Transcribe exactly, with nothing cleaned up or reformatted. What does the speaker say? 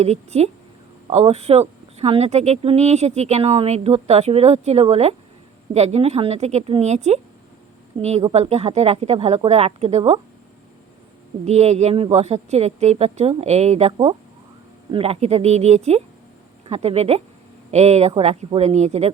দিচ্ছি। অবশ্য সামনে থেকে একটু নিয়ে এসেছি, কেন আমি ধরতে অসুবিধা হচ্ছিলো বলে, যার জন্য সামনে থেকে একটু নিয়েছি। নিয়ে গোপালকে হাতে রাখিটা ভালো করে আটকে দেবো। দিয়ে এই যে আমি বসাচ্ছি, দেখতেই পাচ্ছ, এই দেখো আমি রাখিটা দিয়ে দিয়েছি হাতে বেঁধে। এই দেখো রাখি পরে নিয়েছে। দেখ।